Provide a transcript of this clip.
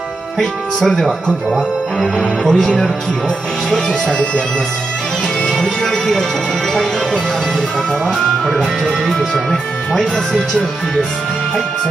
はい、それでは今度はオリジナルキーを一つ下げてやります。オリジナルキーがちょっと高いなと感じる方はこれがちょうどいいでしょうね。マイナス1のキーです。はい。